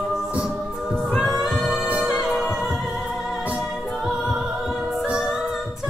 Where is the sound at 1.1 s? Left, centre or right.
Centre.